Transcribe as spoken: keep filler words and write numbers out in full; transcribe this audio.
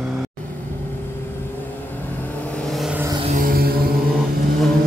(no speech)